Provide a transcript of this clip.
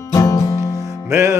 Mer.